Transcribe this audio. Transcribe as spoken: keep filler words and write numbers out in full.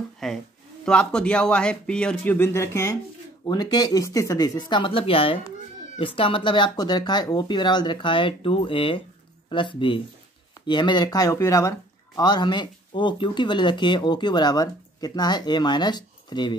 है। तो आपको दिया हुआ है P और Q बिंदु रखे हैं, उनके स्थित सदिश। इसका मतलब क्या है, इसका मतलब है आपको दे रखा है ओ पी बराबर दे रखा है to A plus B, ये हमें दे रखा है ओ पी बराबर, और हमें ओ क्यू की वैल्यू रखी है, ओ क्यू बराबर कितना है ए minus three B.